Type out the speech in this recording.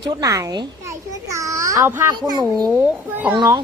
ชุดไหน ใส่ชุดเหรอ เอาผ้าคุณหนูของน้อง